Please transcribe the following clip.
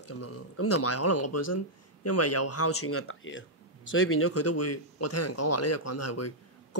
咁樣咯。咁同埋可能我本身因為有哮喘嘅底啊，所以變咗佢都會，我聽人講話呢隻菌係會。